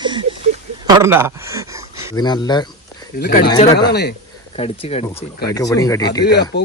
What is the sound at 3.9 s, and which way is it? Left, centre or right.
Speech, left.